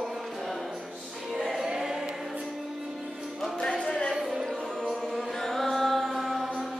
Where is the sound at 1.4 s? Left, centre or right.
Centre.